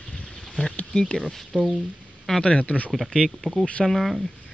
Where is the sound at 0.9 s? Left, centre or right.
Left.